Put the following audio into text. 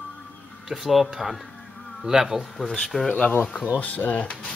The floor pan level with a spirit level, of course.